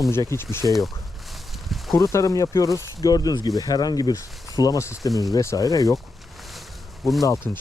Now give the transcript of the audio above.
Olmayacak hiçbir şey yok. Kuru tarım yapıyoruz. Gördüğünüz gibi herhangi bir sulama sistemimiz vesaire yok. Bunun da altını